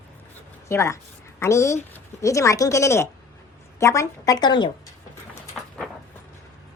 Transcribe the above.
हे बघा, आणि ही जी मार्किंग केलेली आहे ती आपण कट करून घेऊ.